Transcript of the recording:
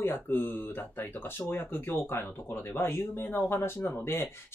薬だったりとか生薬業界のところでは有名なお話なので、